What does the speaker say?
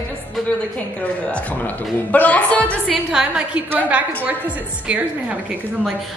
I just literally can't get over that. It's coming out the womb. But also at the same time, I keep going back and forth because it scares me to have a kid because I'm like,